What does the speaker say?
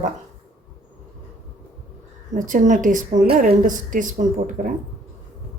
இந்த சின்ன டீஸ்பூனில் 2 டீஸ்பூன் போட்டுக்கிறேன்.